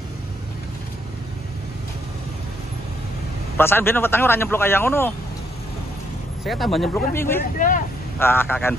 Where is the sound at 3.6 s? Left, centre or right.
Centre.